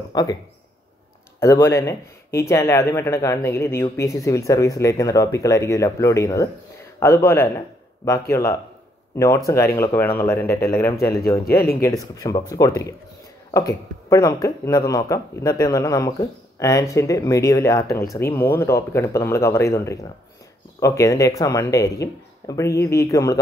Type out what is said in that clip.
Okay, അതുപോലെ തന്നെ ഈ ചാനൽ ആദ്യമായിട്ടാണ് കാണുന്നതെങ്കിൽ ഇത് UPSC civil service relate ചെയ്യുന്ന ടോപ്പിക്കുകളായിരിക്കും ഇതിൽ അപ്ലോഡ് ചെയ്യുന്നത്. അതുപോലെ തന്നെ ബാക്കിയുള്ള നോട്ട്സും കാര്യങ്ങളൊക്കെ വേണമെന്നുള്ളവർ എന്റെ Telegram channel join ചെയ്യുക. ലിങ്ക് ഡിസ്ക്രിപ്ഷൻ ബോക്സിൽ കൊടുത്തിരിക്കുക. ഓക്കെ, ഇപ്പോൾ നമുക്ക് ഇന്നത്തെ നോക്കാം. ഇന്നത്തെ എന്ന് പറഞ്ഞാൽ നമുക്ക് ancient, medieval art and culture ഈ മൂന്ന് ടോപ്പിക്കാണ് ഇപ്പോൾ നമ്മൾ കവർ ചെയ്തുകൊണ്ടിരിക്കുന്നത്. ഓക്കെ, അതിന്റെ എക്സാം മൺഡേ ആയിരിക്കും. അപ്പോൾ ഈ വീക്ക് നമ്മൾ